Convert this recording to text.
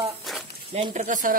लेंटर का सारा।